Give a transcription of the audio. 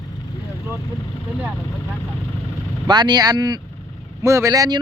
เรียกรถมันไปแล่นมันยักษ์ บ้านนี้อัน มือไปแล่นอยู่